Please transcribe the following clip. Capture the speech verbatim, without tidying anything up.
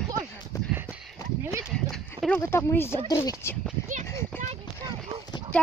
Požar. Ne vidim. Eno ga tamo iza drveća.